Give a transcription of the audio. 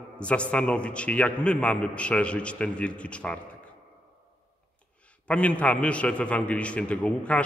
zastanowić się, jak my mamy przeżyć ten Wielki Czwartek. Pamiętamy, że w Ewangelii Świętego Łukasza